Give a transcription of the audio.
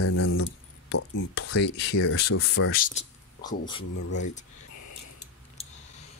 And on the bottom plate here, so first hole from the right.